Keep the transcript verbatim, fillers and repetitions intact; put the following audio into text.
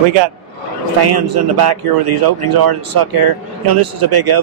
We got fans in the back here where these openings are that suck air. You know, this is a big oven.